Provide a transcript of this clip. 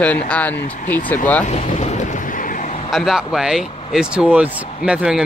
And Peterborough, and that way is towards Metheringham